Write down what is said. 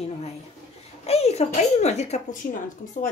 هاهي اي نوع ديال كابوتشينو عندكم، سواء.